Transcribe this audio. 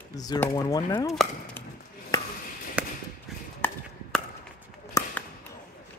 0-1-1 now.